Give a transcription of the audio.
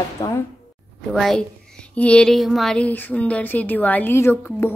हूँ। तो भाई ये रही हमारी सुंदर सी दिवाली जो।